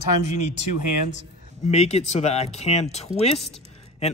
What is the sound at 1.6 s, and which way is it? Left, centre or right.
A man's voice, left.